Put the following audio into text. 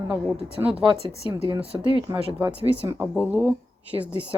Наводиться. Ну, 27,99, майже 28, а було 60.